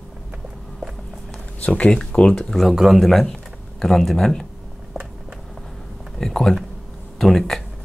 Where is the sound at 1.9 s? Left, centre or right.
Centre.